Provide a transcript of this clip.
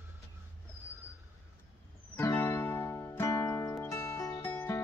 (no speech)